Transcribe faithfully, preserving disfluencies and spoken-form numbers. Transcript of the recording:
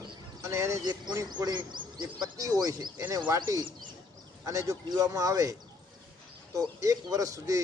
અને એને જે કૂણી કૂણી જે પત્તી હોય છે એને વાટી અને જો પીવામાં આવે તો એક વર્ષ સુધી.